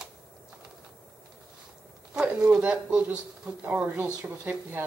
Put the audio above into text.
But in lieu of that, we'll just put our original strip of tape we had.